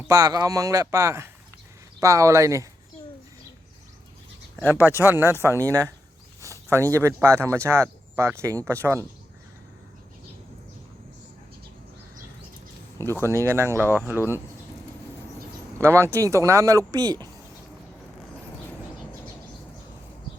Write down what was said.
ป้าก็เอามังแหละป้า ป้าเอาอะไรนี่ อันปลาช่อนนะฝั่งนี้นะ ฝั่งนี้จะเป็นปลาธรรมชาติ ปลาเข็งปลาช่อน ดูคนนี้ก็นั่งรอลุ้น ระวังกิ้งตกน้ำนะลูกปี้